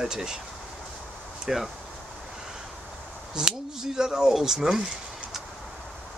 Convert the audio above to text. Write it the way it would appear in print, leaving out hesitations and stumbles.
Ja. So sieht das aus, ne?